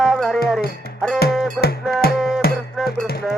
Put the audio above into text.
Hare Hare, Hare Krishna Hare Krishna Krishna.